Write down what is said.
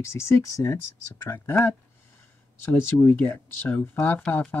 Subtract that. So let's see what we get. So 555.